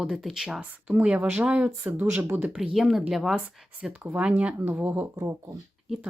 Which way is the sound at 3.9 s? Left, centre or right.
Right.